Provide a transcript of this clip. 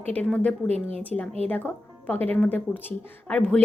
পকেটের মধ্যে পুড়ে নিয়েছিলাম। এই দেখো পকেটের মধ্যে পুড়ছি। আর ভুলে।